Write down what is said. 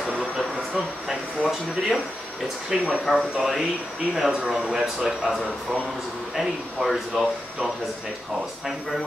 It'll look like when it's done. Thank you for watching the video. It's cleanmycarpet.ie. Emails are on the website, as are the phone numbers. If you have any inquiries at all, don't hesitate to call us. Thank you very much.